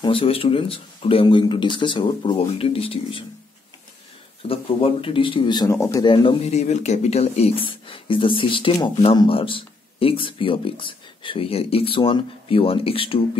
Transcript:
Namaste students, today I am going to discuss about probability distribution. So the probability distribution of a random variable capital X is the system of numbers x p of x. So here x1, p1, x2,